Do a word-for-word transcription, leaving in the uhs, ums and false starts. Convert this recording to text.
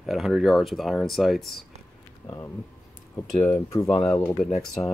at a hundred yards with iron sights. Um, hope to improve on that a little bit next time.